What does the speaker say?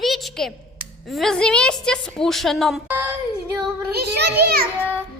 Свічки вместе з Пушином. Еще нет.